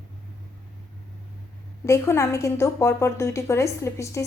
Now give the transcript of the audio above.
দেখুন, আমি কিন্তু পরপর দুইটি করে স্লিপ স্টিচ।